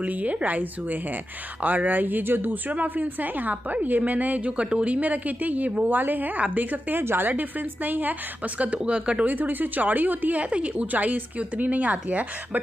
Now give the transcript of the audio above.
ये राइज हुए हैं। और ये जो दूसरे मफिन्स हैं यहाँ पर, ये मैंने जो कटोरी में रखे थे ये वो वाले हैं। आप देख सकते हैं ज़्यादा डिफरेंस नहीं है, बस कटोरी थोड़ी सी चौड़ी होती है तो ये ऊंचाई इसकी उतनी नहीं आती है, बट।